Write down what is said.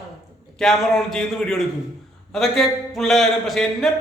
Camera on ചെയ്യുന്നു, video എടുക്കും. അതൊക്കെ പുള്ളിയുടെ കാര്യം. പക്ഷെ എന്നെ